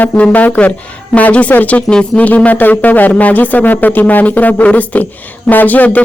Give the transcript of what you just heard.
निंबाळकर, माजी सरचिटणीस निलिमाताई पवार, माजी सभापती माणिकराव बोरस्ते, माजी अध्यक्ष.